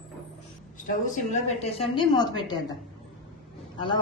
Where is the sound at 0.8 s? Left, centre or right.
Left.